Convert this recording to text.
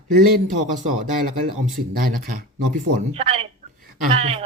เล่นธกสได้แล้วก็เล่นออมสินได้นะคะเนาะพี่ฝน ใช่ อ่ะ ใช่.